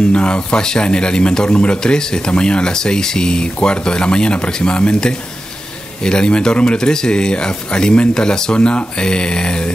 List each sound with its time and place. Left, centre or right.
0.1 s speech: centre